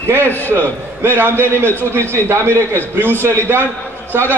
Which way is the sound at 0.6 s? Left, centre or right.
Right.